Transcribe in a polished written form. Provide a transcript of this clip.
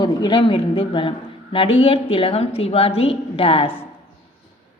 இடமிருந்து வலம். நடிகர் திலகம் சிவாஜி டேஸ்.